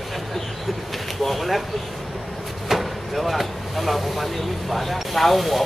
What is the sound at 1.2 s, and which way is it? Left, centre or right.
Speech, centre.